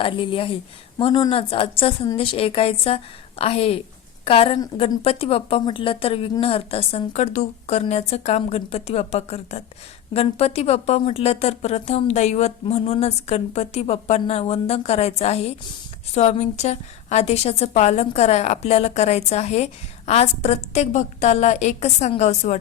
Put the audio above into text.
आलेली आहे. म्हणूनच आजचा संदेश ऐकायचा आहे, कारण गणपती बाप्पा म्हटलं तर विघ्नहर्ता, संकट दूर करण्याचं काम गणपती बाप्पा करतात. गणपती बाप्पा म्हटलं तर प्रथम दैवत, म्हणूनच गणपती बाप्पांना वंदन करायचं आहे. स्वामींच्या आदेशाचं पालन आपल्याला करायचं आहे. आज प्रत्येक भक्ताला एकच सांगावंसं वाटतं.